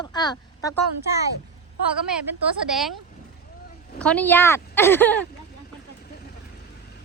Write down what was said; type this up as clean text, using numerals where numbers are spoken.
เออตากล้องใช่ พ่อกับแม่เป็นตัวแสดง ขออนุญาต